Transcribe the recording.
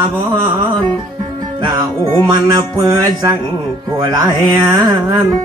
Bon, na uman a pedsangkulayan,